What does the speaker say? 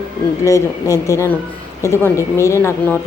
లేదు, నేను తినను. ఇదిగోండి, మీరే నాకు నోట్లో.